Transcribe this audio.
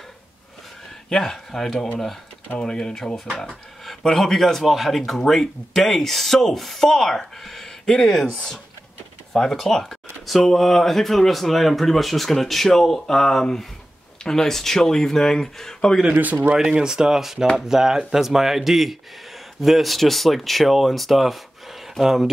Yeah, I don't wanna get in trouble for that. But I hope you guys have all had a great day so far. It is 5 o'clock. So I think for the rest of the night, I'm pretty much just gonna chill. A nice chill evening. Probably gonna do some writing and stuff. Not that. That's my ID. This, just like chill and stuff. Do